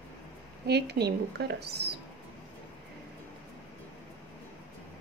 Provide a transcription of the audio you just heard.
एक नींबू का रस।